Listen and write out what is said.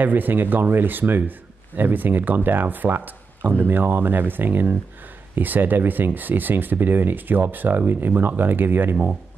Everything had gone really smooth. Everything had gone down flat under my arm and everything, and he said everything, it seems to be doing its job, so we're not going to give you any more.